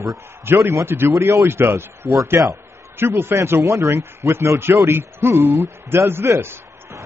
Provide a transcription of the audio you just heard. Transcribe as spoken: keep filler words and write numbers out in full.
Jody went to do what he always does, work out. True Blue fans are wondering, with no Jody, who does this?